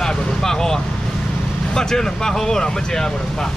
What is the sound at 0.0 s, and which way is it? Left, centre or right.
Vehicle, centre.